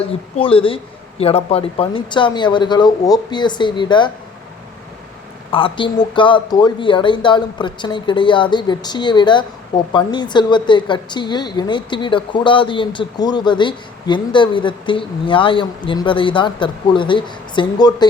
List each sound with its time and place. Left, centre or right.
0.1 s speech: left
5.5 s a woman's voice: left